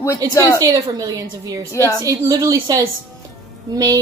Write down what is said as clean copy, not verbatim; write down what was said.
It's gonna stay there for millions of years. Yeah. It literally says may.